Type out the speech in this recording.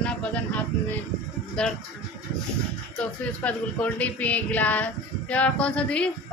बदन हाथ में दर्द था। तो फिर उसके बाद ग्लूकोन-डी पिए गिलास, फिर और कौन सा दी?